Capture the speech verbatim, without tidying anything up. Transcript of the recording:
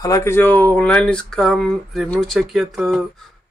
हालांकि जो ऑनलाइन इसका हम रेवेन्यू चेक किया तो।